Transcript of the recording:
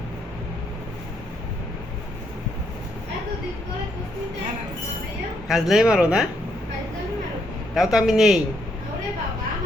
এতদিন পরে খোঁজ নিতে আইছেন না ভাইয়া? ফাজলাই মারো না। ফাইজলামি মারো। তাও তো আমি নেই। ওরে বাবা।